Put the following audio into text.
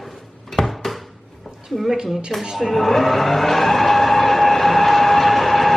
Şimdi makineyi çalıştırıyorum.